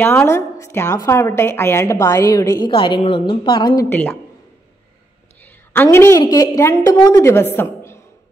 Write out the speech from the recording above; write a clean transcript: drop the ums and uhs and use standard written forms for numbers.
അയാൾ സ്റ്റാഫാവട്ടെ അയാളുടെ ഭാര്യയോട് ഈ കാര്യങ്ങളൊന്നും പറഞ്ഞിട്ടില്ല. അങ്ങനെയിരിക്കെ 2-3 ദിവസം.